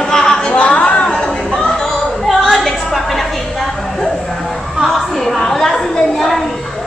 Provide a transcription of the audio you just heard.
Wow! Alex pa pinakita. Wala sila niyan.